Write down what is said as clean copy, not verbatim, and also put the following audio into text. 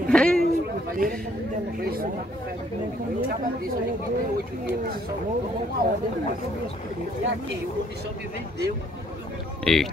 E aqui, o homem só me vendeu. Eita.